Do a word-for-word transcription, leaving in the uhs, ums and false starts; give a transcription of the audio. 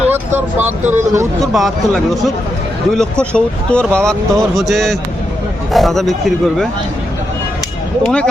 সত্তর বাহাত্তর। সত্তর বাহাত্তর লাগবে দর্শক, দুই লক্ষ সত্তর বাহাত্তর হচ্ছে চাচা বিক্রি করবে। তো অনেক।